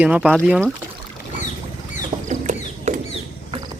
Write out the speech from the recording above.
দিও না, পা দিও না।